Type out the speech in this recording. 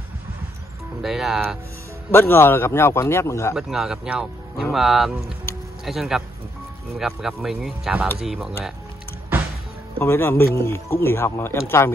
Hôm đấy là bất ngờ là gặp nhau quán net mọi người ạ. Bất ngờ gặp nhau. Nhưng mà anh Xuân gặp mình ấy, chả bảo gì mọi người ạ. Hôm đấy là mình cũng nghỉ học mà em trai mình.